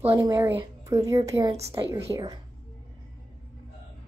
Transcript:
Bloody Mary, prove your appearance that you're here.